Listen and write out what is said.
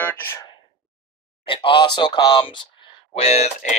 It also comes with a